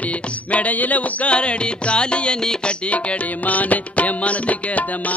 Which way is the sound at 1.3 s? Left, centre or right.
Left.